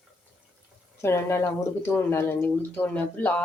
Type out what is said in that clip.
చూడండి, అలా ఉడుకుతూ ఉండాలండి. ఉడుకుతూ ఉన్నప్పుడు.